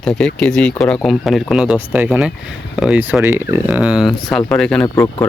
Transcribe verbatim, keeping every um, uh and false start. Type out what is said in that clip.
থাকে। কেজি করা কোম্পানির কোনো দস্তা এখানে, ওই সরি, সালফার এখানে প্রয়োগ করা।